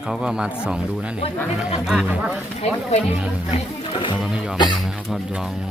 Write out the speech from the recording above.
เขาก็มาส่องดูนั่นเนี่ยมาแอบดูเลย นี่ครับเขาก็ไม่ยอมเหมือนกันนะเขาก็ลอง